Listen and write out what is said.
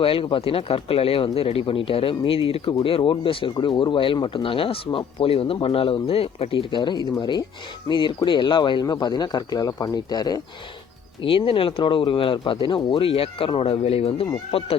வயலுக்கு பார்த்தீங்கன்னா கற்களாலேயே வந்து ரெடி பண்ணிட்டாரு. மீதி இருக்கக்கூடிய ரோட் பேஸில் இருக்கக்கூடிய ஒரு வயல் மட்டும்தாங்க சும்மா போலி வந்து மண்ணால் வந்து கட்டியிருக்காரு. இது மாதிரி மீதி இருக்கக்கூடிய எல்லா வயலுமே பார்த்தீங்கன்னா கற்களால் பண்ணிட்டாரு. இந்த நிலத்தினோட உரிமையாளர் பார்த்தீங்கன்னா ஒரு ஏக்கர்னோட விலை வந்து 35